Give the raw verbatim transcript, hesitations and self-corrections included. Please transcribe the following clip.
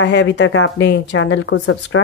है अभी तक आपने चैनल को सब्सक्राइब।